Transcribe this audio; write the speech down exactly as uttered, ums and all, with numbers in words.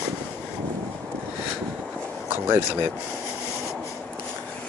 考えるため。